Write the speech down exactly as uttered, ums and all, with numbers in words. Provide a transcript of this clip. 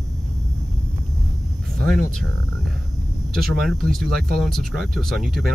Final turn. Just a reminder, please do like, follow, and subscribe to us on YouTube and